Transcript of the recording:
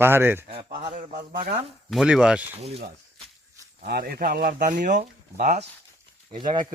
পাহাড়ের। হ্যাঁ, পাহাড়ের বাঁশ বাগান, মলিবাস। মলিবাস। আর এটা আল্লাহর দানীয় বাঁশ। এই জায়গায়।